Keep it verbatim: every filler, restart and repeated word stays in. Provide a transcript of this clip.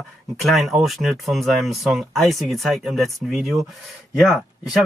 einen kleinen Ausschnitt von seinem Song Icy gezeigt im letzten Video. Ja, ich habe